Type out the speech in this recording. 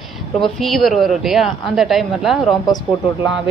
ரொம்ப ஃபீவர் வரும் இல்லையா, அந்த டைம் எல்லாம் ராம்பர்ஸ் போட்டு விடலாம்.